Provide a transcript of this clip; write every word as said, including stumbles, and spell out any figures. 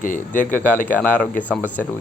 దీర్ఘకాలిక అనారోగ్య సమస్యలు.